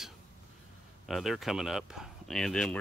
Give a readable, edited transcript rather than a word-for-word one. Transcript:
They're coming up, and then we're